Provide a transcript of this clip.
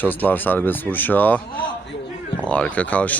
Başladılar serbest vuruşa. Harika karşı.